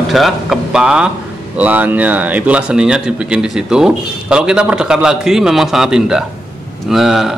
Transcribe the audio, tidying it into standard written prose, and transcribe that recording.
Ada kepalanya. Itulah seninya dibikin di situ. Kalau kita perdekat lagi memang sangat indah. Nah,